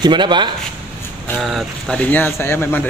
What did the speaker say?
Gimana Pak? Tadinya saya memang dari